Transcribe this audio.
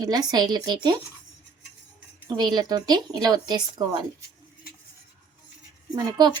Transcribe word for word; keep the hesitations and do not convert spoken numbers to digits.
ఇలా సైడ్లకైతే వీళ్ళతోటి ఇలా ఒత్తేసుకోవాలి. మనకు.